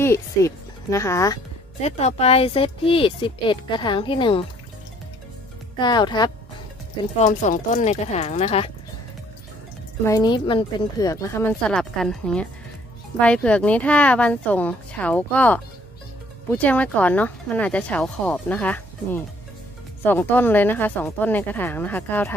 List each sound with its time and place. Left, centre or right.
0.0 s speech: centre
5.8 s speech: centre
10.0 s speech: centre